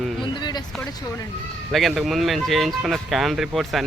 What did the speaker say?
ముందు వీడియోస్ కూడా చూడండి. అలాగే ఇంతకుముందు మేము చేయించుకున్న స్కాన్ రిపోర్ట్స్.